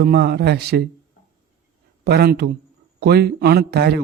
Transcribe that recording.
રહેશે. પરંતુ કોઈ અણધાર્યું.